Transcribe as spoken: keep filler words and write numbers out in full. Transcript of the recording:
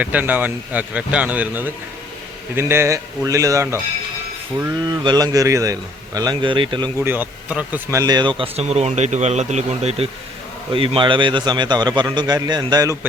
Creta one ക്രെറ്റാണ് വരുന്നത്. ഇതിന്റെ ഉള്ളിൽ ഇതാണ്ടോ, ഫുൾ വെള്ളം കയറിയതായിരുന്നു. വെള്ളം കയറിയിട്ടെല്ലാം കൂടി അത്രക്ക് സ്മെല്ല്. ഏതോ കസ്റ്റമർ കൊണ്ടുപോയിട്ട് വെള്ളത്തിൽ കൊണ്ടുപോയിട്ട് ഈ മഴ പെയ്ത സമയത്ത്, അവരെ പറഞ്ഞിട്ടും കാര്യമില്ല എന്തായാലും.